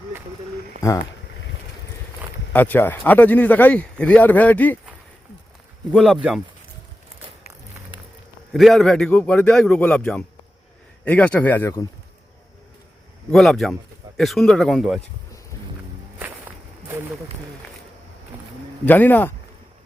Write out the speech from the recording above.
হ্যাঁ, আচ্ছা, আটা জিনিস দেখাই, রেয়ার ভ্যারাইটি গোলাপ জাম, রেয়ার ভ্যারাইটি খুব পরে দেওয়া গোলাপ জাম। এই গাছটা হয়ে আছে এখন গোলাপ জাম, এর সুন্দর একটা গন্ধ আছে, জানি না।